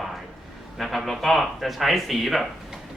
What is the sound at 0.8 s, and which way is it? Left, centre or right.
Speech, centre.